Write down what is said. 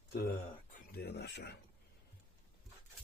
Так, де наша?